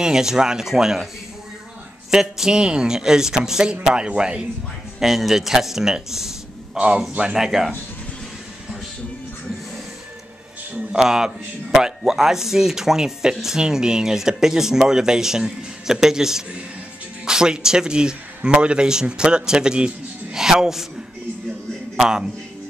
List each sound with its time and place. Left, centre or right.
0.0 s a man's voice: centre
2.0 s a man's voice: centre
5.0 s a man's voice: centre
10.9 s a man's voice: centre
21.9 s speech: centre